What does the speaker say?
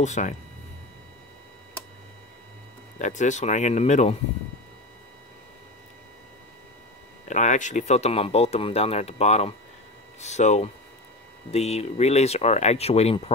Side. That's this one right here in the middle. And I actually felt them on both of them down there at the bottom. So the relays are actuating.